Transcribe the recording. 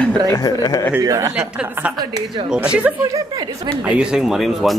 Bright for it. We gotta let her. This is her day job. She's a full-time dad. Are you saying Mariam's one